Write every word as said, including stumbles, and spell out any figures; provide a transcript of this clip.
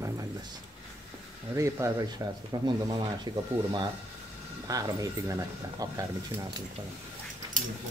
Már meg lesz. A répára is srácoknak, mondom, a másik, a purmá három hétig nem ette, akármit csináltunk vele.